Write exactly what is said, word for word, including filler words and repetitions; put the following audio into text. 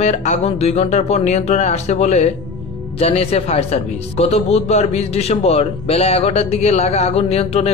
আগুন দুই ঘন্টার পর নিয়ন্ত্রণে আসছে বলে জানিয়েছে ফায়ার সার্ভিস। গত বুধবার বিশ ডিসেম্বর বেলা এগারোটার দিকে লাগা আগুন নিয়ন্ত্রণে।